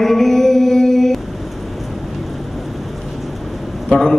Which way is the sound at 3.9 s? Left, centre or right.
Centre.